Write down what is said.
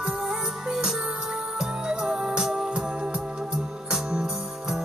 Let me know.